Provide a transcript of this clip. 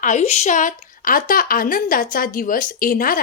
आयुष्यात आता आनंदाचा दिवस येणार.